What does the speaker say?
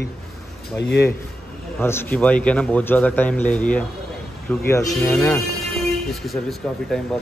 भाई ये हर्ष की बाइक है ना, बहुत ज़्यादा टाइम ले रही है, क्योंकि हर्ष ने है ना इसकी सर्विस काफ़ी टाइम बाद।